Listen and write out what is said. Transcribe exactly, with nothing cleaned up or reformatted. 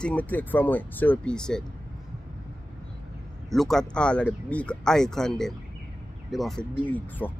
Thing me take from where Sir P said. Look at all of the big icon them. Them have to do it for.